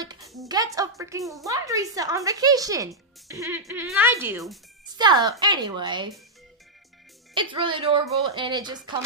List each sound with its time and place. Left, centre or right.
0.2 s a sound: centre
0.5 s a woman's voice: centre
7.3 s a woman's voice: centre